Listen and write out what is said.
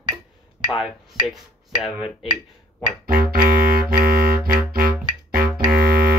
5, 6, 7, 8, 1.